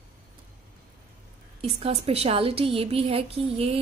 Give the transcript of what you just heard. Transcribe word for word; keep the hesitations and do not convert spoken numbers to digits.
इसका स्पेशलिटी ये भी है कि ये।